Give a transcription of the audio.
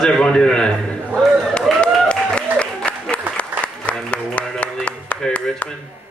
How's everyone doing tonight? I'm the one and only Perry Richmond.